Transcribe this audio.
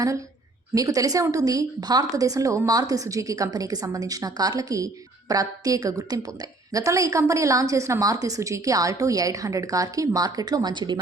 మీకు తెలిసే ఉంటుంది, భారతదేశంలో మారుతి సుజుకి కంపెనీకి సంబంధించిన కార్లకి ప్రత్యేక గుర్తింపు ఉంది. గతంలో ఈ కంపెనీ లాంచ్ చేసిన మారుతి సుజుకి ఆల్టో 800 కార్కి మార్కెట్లో మంచి డిమాండ్.